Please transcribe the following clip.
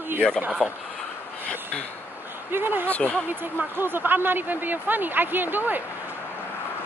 Yeah, I got my phone. You're gonna have to help me take my clothes off. I'm not even being funny. I can't do it.